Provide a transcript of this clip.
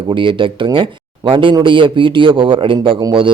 கூடிய டிராக்டருங்க. வண்டியினுடைய PTO power அப்படின்னு பார்க்கும்போது.